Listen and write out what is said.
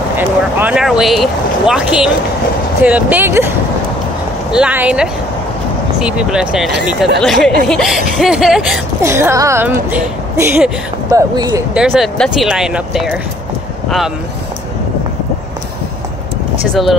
And we're on our way walking to the big line. See, people are staring at me because I look crazy. But there's a nutty line up there, which is a little